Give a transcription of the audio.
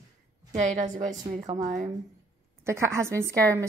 Yeah, he does. He waits for me to come home. The cat has been scaring me.